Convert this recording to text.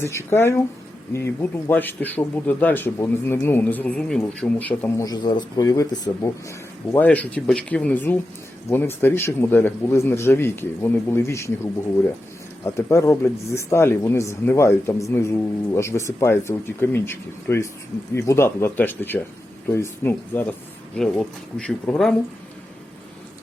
Чекаю і буду бачити, що буде далі, бо ну, не зрозуміло, в чому ще там може зараз проявитися, бо буває, що ті бачки внизу, вони в старіших моделях були з нержавійки, вони були вічні, грубо говоря. А тепер роблять зі сталі, вони згнивають, там знизу аж висипаються оті камінчики. Тобто і вода туди теж тече. Тобто, ну, зараз вже от включив програму.